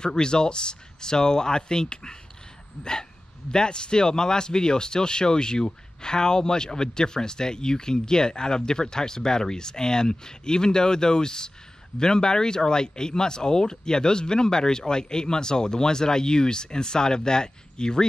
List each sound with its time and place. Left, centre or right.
0.0 s speech: left